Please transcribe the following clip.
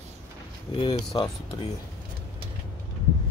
ये साफ़ सुथरी है।